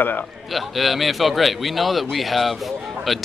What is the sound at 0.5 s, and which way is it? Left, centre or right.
Speech, centre.